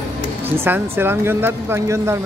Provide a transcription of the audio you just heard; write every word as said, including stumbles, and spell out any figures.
Şimdi sen selam gönderdin, ben göndermedim.